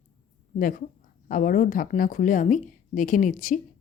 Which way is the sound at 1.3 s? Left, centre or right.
Left.